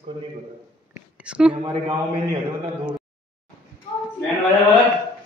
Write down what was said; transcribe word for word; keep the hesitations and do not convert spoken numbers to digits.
को नहीं पता। किसको? हमारे गांव में नहीं होता, मतलब दूर।